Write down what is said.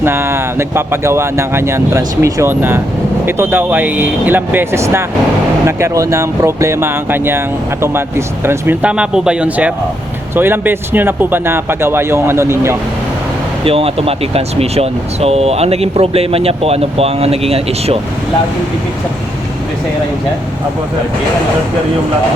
Na nagpapagawa ng kanyang transmission na ito daw ay ilang beses na nagkaroon ng problema ang kanyang automatic transmission. Tama po ba yun, sir? So ilang beses nyo na po ba napagawa yung ano ninyo? Yung automatic transmission. So ang naging problema niya po, ano po ang naging issue? Laging dikit sa presera yun, sir. Apo, sir. Third gear, ano? Third gear yung lagi.